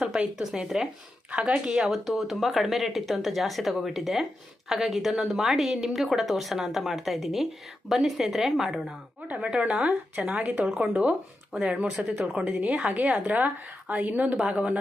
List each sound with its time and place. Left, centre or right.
0.0 s speech: centre
1.3 s a woman's voice: right
1.8 s a woman's voice: centre
9.2 s a woman's voice: right
11.6 s a woman's voice: right
14.4 s a woman's voice: right